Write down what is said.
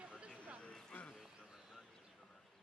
За тих людей, які стоять на Майдані, і за наші.